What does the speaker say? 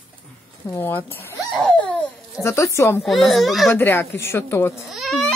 Вот. Зато Тёмка у нас бодряк еще тот.